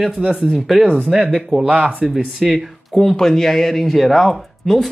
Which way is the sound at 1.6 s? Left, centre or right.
Right.